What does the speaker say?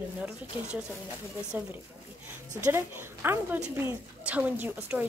Notifications so you never miss a video from me. So today I'm going to be telling you a story.